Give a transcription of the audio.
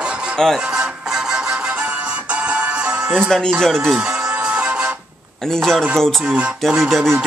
Alright. Here's what I need y'all to do. I need y'all to go to www.